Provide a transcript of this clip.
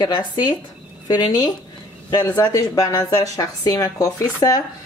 رسید فرنی غلظتش به نظر شخصی من کافی است.